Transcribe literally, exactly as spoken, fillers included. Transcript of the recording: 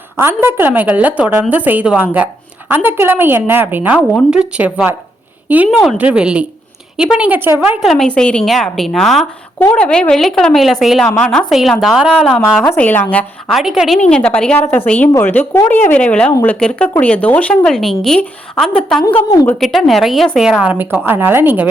அந்த கிழமைகளில் தொடர்ந்து செய்து வாங்க. அந்த கிழமை என்ன அப்படின்னா, ஒன்று செவ்வாய், இன்னொன்று வெள்ளி. இப்போ நீங்கள் செவ்வாய்க்கிழமை செய்கிறீங்க அப்படின்னா கூடவே வெள்ளிக்கிழமையில செய்யலாமான்னா செய்யலாம், தாராளமாக செய்யலாங்க. அடிக்கடி நீங்கள் இந்த பரிகாரத்தை செய்யும் பொழுது கூடிய விரைவில் உங்களுக்கு இருக்கக்கூடிய தோஷங்கள் நீங்கி அந்த தங்கமும் உங்ககிட்ட நிறைய சேர ஆரம்பிக்கும். அதனால நீங்கள்